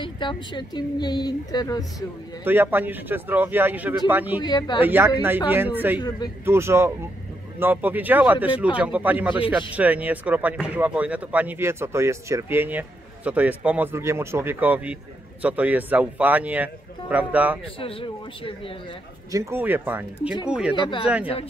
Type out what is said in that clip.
I tam się tym nie interesuję. To ja pani życzę zdrowia i żeby pani Dziękuję bardzo jak i panu, najwięcej dużo no, powiedziała też ludziom, bo pani ma doświadczenie, skoro pani przeżyła wojnę, to pani wie, co to jest cierpienie, co to jest pomoc drugiemu człowiekowi, co to jest zaufanie, prawda? Przeżyło się wiele. Dziękuję pani, dziękuję, do widzenia. Bardzo.